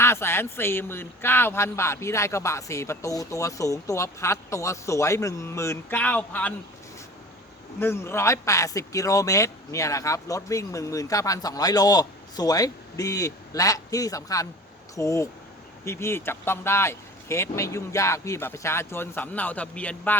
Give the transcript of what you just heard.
549,000 บาท พี่ได้กระบะ 4 ประตูตัวสูงตัวพัดตัวสวย 19,180 กิโลเมตรเนี่ยแหละครับ รถวิ่ง 19,200 โล สวยดีและที่สำคัญถูก พี่ๆจับต้องได้ เคสไม่ยุ่งยากพี่บัตรประชาชนสำเนาทะเบียนบ้าน